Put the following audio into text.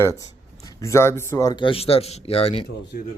Evet. Güzel bir sıvı arkadaşlar. Yani Tavsiye ederim.